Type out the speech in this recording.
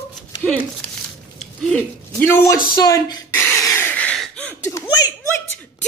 You know what, son? Wait, what?